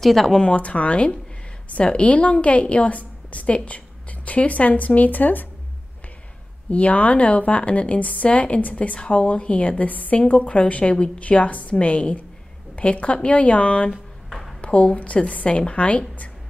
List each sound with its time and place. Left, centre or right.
0.0 s speech: centre
0.4 s a woman's voice: left
6.7 s a woman's voice: left